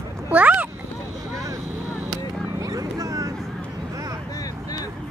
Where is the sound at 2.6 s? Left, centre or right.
Right.